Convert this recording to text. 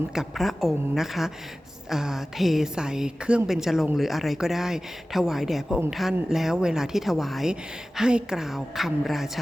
กับพระองค์นะคะ เทใส่เครื่องเบญจรงค์หรืออะไรก็ได้ ถวายแด่พระองค์ท่านแล้วเวลาที่ถวายให้กล่าวคำราชา